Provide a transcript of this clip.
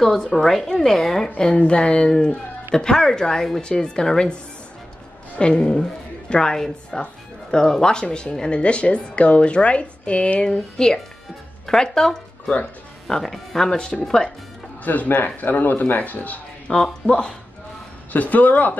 Goes right in there, and then the PowerDry, which is gonna rinse and dry and stuff, the washing machine and the dishes, goes right in here. Correct though? Correct. Okay, how much do we put? It says max. I don't know what the max is. Oh, well. It says fill her up.